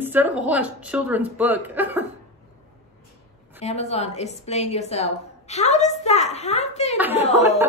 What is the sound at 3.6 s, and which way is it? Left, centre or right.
A woman's voice, centre.